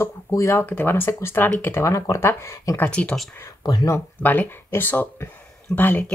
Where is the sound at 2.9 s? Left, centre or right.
Centre.